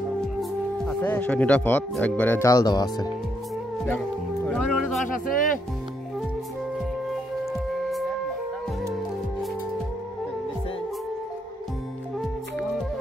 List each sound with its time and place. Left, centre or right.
0.4 s speech: centre
4.5 s speech: centre
5.0 s speech: left
7.1 s music: centre